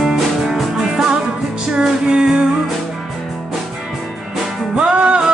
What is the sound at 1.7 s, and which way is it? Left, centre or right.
Music, right.